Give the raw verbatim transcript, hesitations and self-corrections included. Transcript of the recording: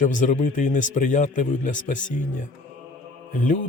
Щоб зробити її несприятливою для спасіння. Люди.